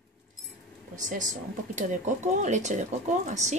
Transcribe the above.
Pues eso, un poquito de coco, leche de coco, así.